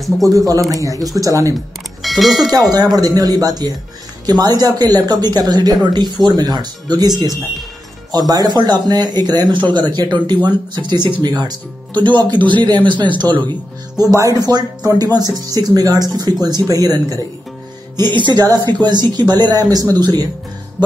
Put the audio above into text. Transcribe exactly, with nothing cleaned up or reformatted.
इसमें कोई भी प्रॉब्लम नहीं आएगी उसको चलाने में। तो दोस्तों क्या होता है, यहाँ पर देखने वाली बात यह है कि मान लीजिए आपके लैपटॉप की कैपेसिटी है twenty four megahertz, जो कि इस केस में है, और बाय डिफॉल्ट आपने एक रैम इंस्टॉल कर रखी है twenty one sixty six megahertz की, तो जो आपकी दूसरी रैम इसमें इंस्टॉल होगी वो by default twenty one sixty six megahertz की फ्रीक्वेंसी पर ही रन करेगी। ये इससे ज्यादा फ्रीक्वेंसी की भले रैम इसमें दूसरी है,